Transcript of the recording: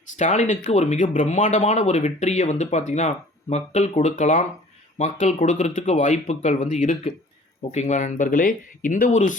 ஸ்டாலினுக்கு ஒரு மிக பிரம்மாண்டமான ஒரு வெற்றியை வந்து பார்த்தீங்கன்னா மக்கள் கொடுக்கலாம். மக்கள் கொடுக்கறதுக்கு வாய்ப்புகள் வந்து இருக்குது. ஓகேங்களா நண்பர்களே? இந்த ஒரு